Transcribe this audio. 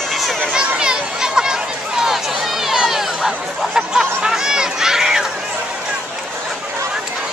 Finisce per.